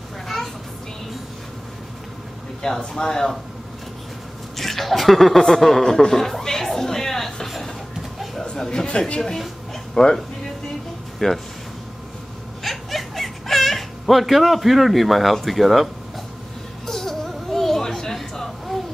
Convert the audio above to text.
Run off some steam. Hey, Cal, smile. Face plant. That's not a good picture. What? Yes. What? Get up. You don't need my help to get up. Oh, gentle.